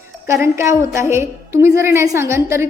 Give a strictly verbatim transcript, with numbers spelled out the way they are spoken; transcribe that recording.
कारण काय होत आहे, तुम्ही जरी नाही सांगाल तरी.